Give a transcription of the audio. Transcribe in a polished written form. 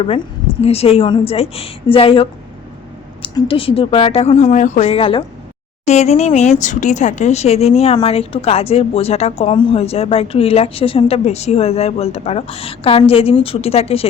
করবেন সেই অনুযায়ী। যাই হোক, তো সিঁদুর পরাটা এখন আমার হয়ে গেল। যেদিনই মেয়ের ছুটি থাকে সেদিনই আমার একটু কাজের বোঝাটা কম হয়ে যায় বা একটু রিল্যাক্সেশনটা বেশি হয়ে যায় বলতে পারো। কারণ যেদিনই ছুটি থাকে।